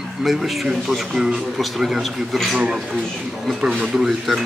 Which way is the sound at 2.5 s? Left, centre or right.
Centre.